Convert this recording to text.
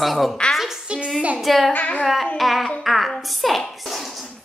7, 6, 6, 7. D, R, E, A, 6.